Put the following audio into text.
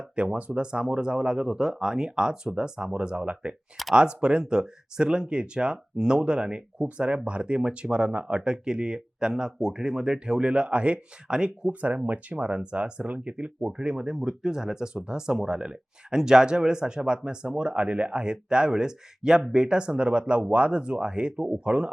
तेव्हा सुद्धा सामोरं जावं लागत होतं आणि आज सुद्धा सामोरं जावं लागतंय. आजपर्यंत श्रीलंकेच्या नौदलाने खूप साऱ्या भारतीय मच्छीमारांना अटक केली आहे, त्यांना कोठडीमध्ये ठेवलेलं आहे आणि खूप साऱ्या मच्छीमारांचा श्रीलंकेतील कोठडीमध्ये मृत्यू झाल्याचं सुद्धा समोर आलेलं आहे. आणि ज्या ज्या वेळेस अशा बातम्या समोर आलेल्या आहेत त्यावेळेस या बेटासंदर्भातला वाद जो आहे तो उफाळून.